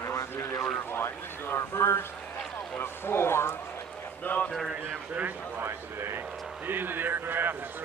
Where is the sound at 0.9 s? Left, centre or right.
Left.